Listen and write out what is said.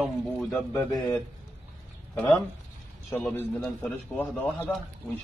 جامبو، دبابات. تمام، ان شاء الله بإذن الله نفرشكم واحدة واحدة. وان.